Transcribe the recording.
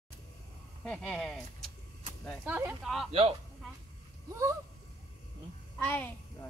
Đây. Vô. Ê. Rồi.